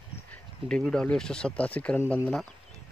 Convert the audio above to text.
DBW 187 Karan Vandana.